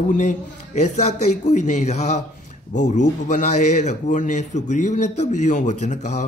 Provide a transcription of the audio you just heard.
ने ऐसा कहीं कोई नहीं रहा। बहु रूप बनाए रघुवर ने, सुग्रीव ने तब यो वचन कहा।